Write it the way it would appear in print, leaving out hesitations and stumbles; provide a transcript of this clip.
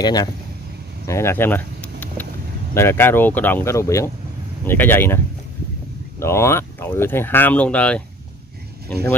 Cả nhà. Cả nhà xem nè. Đây là cá rô, cá đồng, cá rô biển. Này cá dày nè. Đó, trời ơi thấy ham luôn ta ơi. Nhìn thấy.